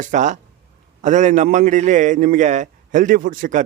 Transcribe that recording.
ಕಷ್ಟ. ಅದರಲ್ಲಿ ನಮ್ಮ ಅಂಗಡೀಲಿ ನಿಮಗೆ ಹೆಲ್ದಿ ಫುಡ್ ಸಿಕ್ಕತ್ತೆ.